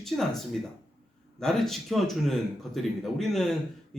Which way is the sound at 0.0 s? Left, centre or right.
Centre.